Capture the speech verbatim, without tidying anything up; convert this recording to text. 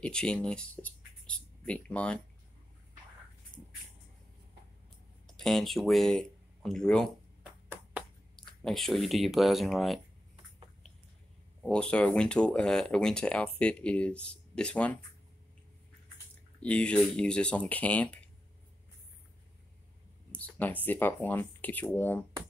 Itchy in this, it's a bit mine. The pants you wear on drill. Make sure you do your blousing right. Also, a winter, uh, a winter outfit is this one. You usually use this on camp. It's a nice zip up one, keeps you warm.